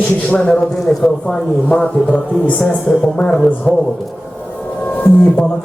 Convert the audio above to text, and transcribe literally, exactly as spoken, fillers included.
Інші члени родини Феофанії, мати, брати і сестри померли з голоду. І Балаклія.